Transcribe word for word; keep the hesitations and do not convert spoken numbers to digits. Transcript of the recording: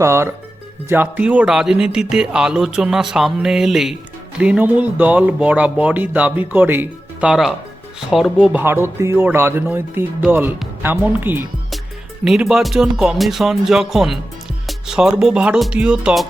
জাতীয় রাজনীতিতে আলোচনা সামনে এলে তৃণমূল দল বরাবরই দাবি করে তারা সর্বভারতীয় রাজনৈতিক দল। এমনকি নির্বাচন কমিশন যখন সর্বভারতীয়।